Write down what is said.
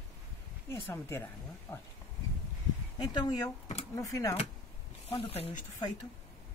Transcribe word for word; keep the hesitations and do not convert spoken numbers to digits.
E é só meter água, olha. Então eu, no final, quando tenho isto feito,